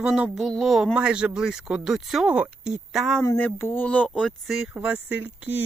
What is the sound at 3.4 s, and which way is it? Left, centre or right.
Speech, left.